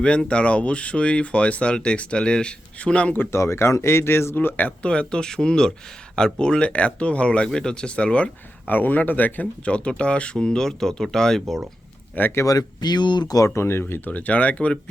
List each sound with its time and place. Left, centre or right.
0.0 s speech: left
3.2 s speech: left
4.4 s speech: left
4.8 s speech: left
8.6 s speech: left
9.6 s speech: left
10.3 s speech: centre
12.2 s speech: left
13.5 s speech: left
14.1 s speech: left